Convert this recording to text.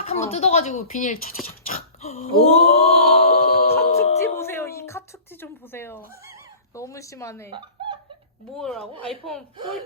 한번 뜯어가지고 비닐 촥촥촥. 오. 카축지 보세요. 이 카축지 좀 보세요. 너무 심하네. 뭐라고? 아이폰.